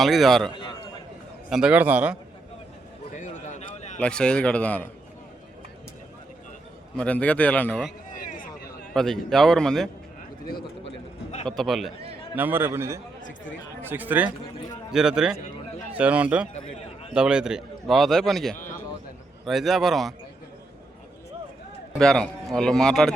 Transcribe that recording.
4, ఇది 6. ఎంత కడుతున్నారు? 1,05,000 కడుతున్నారు. మరి ఎందుకైతే ఎలా నువ్వు? 10కి. ఎవరు మంది? కొత్తపల్లి. నెంబర్ ఎప్పుడు ఇది? 6303712883. బాగుతాయి పనికి? రైతు వ్యాపారమా? బేరం వాళ్ళు మాట్లాడి.